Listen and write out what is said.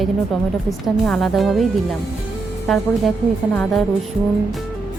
জন্য টমেটো পেস্টটা আমি আলাদাভাবেই দিলাম। তারপরে দেখো এখানে আদা রসুন।